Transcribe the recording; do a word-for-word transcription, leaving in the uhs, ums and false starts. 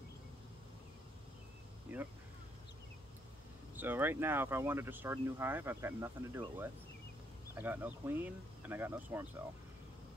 Yep. So right now, if I wanted to start a new hive, I've got nothing to do it with. I got no queen, and I got no swarm cell.